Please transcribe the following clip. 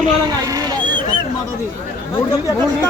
మూడు.